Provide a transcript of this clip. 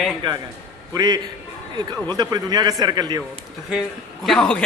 घूम के आ गए, पूरी बोलते पूरी दुनिया का सैर कर लिए वो। तो फिर क्या हो गया?